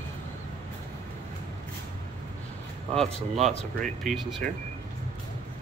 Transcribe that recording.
Lots and lots of great pieces here.